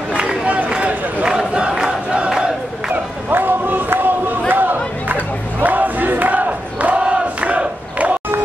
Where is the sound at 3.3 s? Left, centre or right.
Right.